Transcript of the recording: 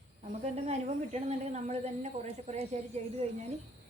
നമുക്ക് എന്തെങ്കിലും അനുഭവം കിട്ടണമെന്നുണ്ടെങ്കിൽ നമ്മൾ തന്നെ കുറേശ്ശെ കുറേശ്ശെ ചെയ്ത് കഴിഞ്ഞാൽ.